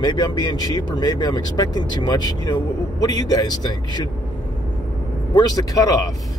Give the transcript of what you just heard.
Maybe I'm being cheap, or maybe I'm expecting too much. You know, what do you guys think? Where's the cutoff?